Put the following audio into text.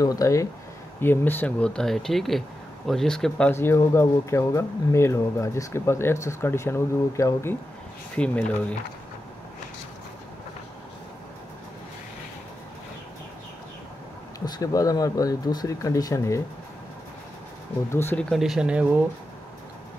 होता है ये मिसिंग होता है, ठीक है। और जिसके पास ये होगा वो क्या होगा, मेल होगा। जिसके पास एक्स कंडीशन होगी वो क्या होगी, फीमेल होगी। उसके बाद हमारे पास जो दूसरी कंडीशन है, वो दूसरी कंडीशन है वो।